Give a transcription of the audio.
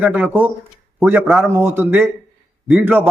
గంటలకు పూజ ప్రారంభమవుతుంది. దీంట్లో.